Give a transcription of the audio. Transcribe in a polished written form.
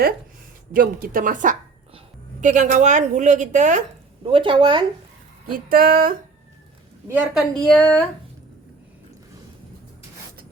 Jom kita masak. Okey kawan-kawan, gula kita 2 cawan. Kita biarkan dia.